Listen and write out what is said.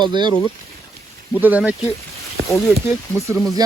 Fazla yer olur. Bu da demek ki oluyor ki mısırımız.